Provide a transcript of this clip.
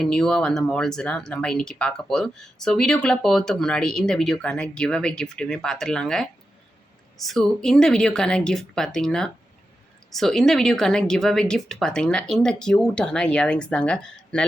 நியூவாக வந்த மாடல்ஸ்லாம் நம்ம இன்றைக்கி பார்க்க போதும். ஸோ வீடியோக்குள்ளே போகிறதுக்கு முன்னாடி இந்த வீடியோக்கான கிவ் அவே கிஃப்ட்டுமே பார்த்துடலாங்க. ஸோ இந்த வீடியோக்கான give away gift பார்த்தீங்கன்னா இந்த க்யூட்டான இயரிங்ஸ் தாங்க.